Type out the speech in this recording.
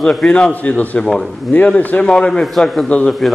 За финанси да се молим. Ние не се молиме в църквата за финанси.